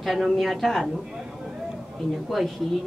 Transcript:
500 inakuwa 20.